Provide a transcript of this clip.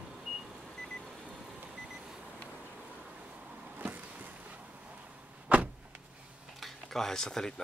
Ka hei satellite.